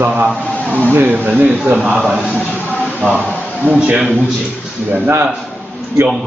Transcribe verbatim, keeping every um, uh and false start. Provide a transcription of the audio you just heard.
道它，那个那个是很麻烦的事情啊，目前无解，对不对？那永。